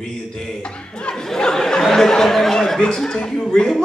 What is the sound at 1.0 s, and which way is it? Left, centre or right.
Speech, centre.